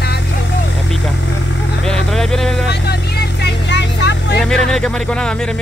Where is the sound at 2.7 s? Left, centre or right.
Left.